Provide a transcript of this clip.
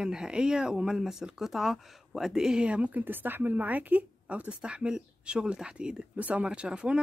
النهائية وملمس القطعة وقد إيه هي ممكن تستحمل معاكي أو تستحمل شغل تحت إيدك. بس أول مرة تشرفونا.